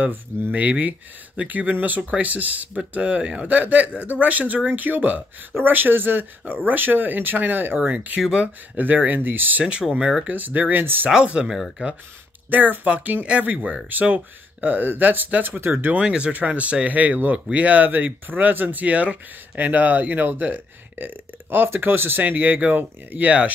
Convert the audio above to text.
Of maybe the Cuban Missile Crisis, but you know, the Russians are in Cuba. Russia and China are in Cuba. They're in the Central Americas. They're in South America. They're fucking everywhere. So that's what they're doing, is they're trying to say, hey, look, we have a presence here, and you know, off the coast of San Diego, yeah,